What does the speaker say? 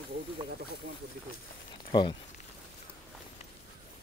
হয়।